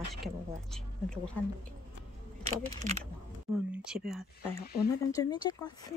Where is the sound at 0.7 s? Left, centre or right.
Centre.